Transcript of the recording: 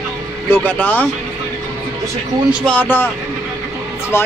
Schau da. Das ist ein Kuhnschwader.